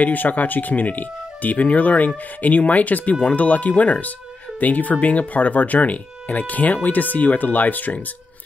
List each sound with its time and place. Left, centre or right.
0.0 s speech: left